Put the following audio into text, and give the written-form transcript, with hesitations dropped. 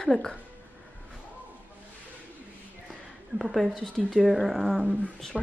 Eigenlijk. En papa heeft dus die deur zwart.